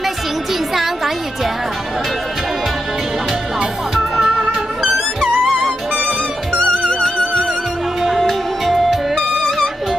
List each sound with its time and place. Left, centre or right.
0.7 s a sound: centre
3.9 s music: centre
6.7 s music: left
7.0 s music: centre